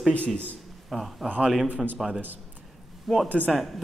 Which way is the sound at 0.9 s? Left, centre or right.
Centre.